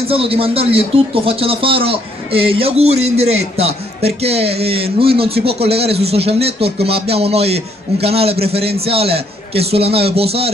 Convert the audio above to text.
Pensato di mandargli tutto Faccia da Faro e gli auguri in diretta, perché lui non si può collegare sui social network, ma abbiamo noi un canale preferenziale che sulla nave può usare.